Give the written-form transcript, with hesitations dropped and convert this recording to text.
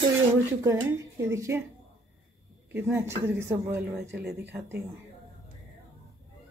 तो ये हो चुका है, ये देखिए कितने अच्छे तरीके से बॉयल हुआ है। चलिए दिखाती हूँ।